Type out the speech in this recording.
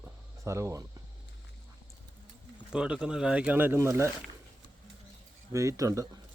സ്ഥലവുമാണ്. ഇപ്പോൾ എടുക്കുന്ന കായ്ക്കാണേലും നല്ല വെയിറ്റുണ്ട്.